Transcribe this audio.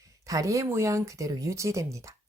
다리의 모양 그대로 유지됩니다.